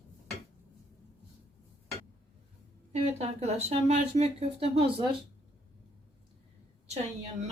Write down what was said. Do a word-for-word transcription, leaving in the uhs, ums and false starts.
Evet arkadaşlar, mercimek köftem hazır. Çayın yanına.